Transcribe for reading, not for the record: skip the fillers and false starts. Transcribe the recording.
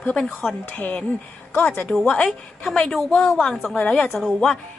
เพื่อเป็นคอนเทนต์ ก็อาจจะดูว่า เอ้ยทำไมดูเวอร์วังจังเลย แล้วอยากจะรู้ว่า